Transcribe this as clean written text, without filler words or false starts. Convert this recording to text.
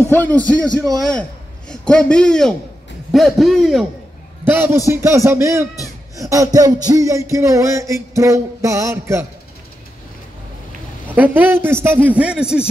Foi nos dias de Noé, comiam, bebiam, davam-se em casamento, até o dia em que Noé entrou na arca. O mundo está vivendo esses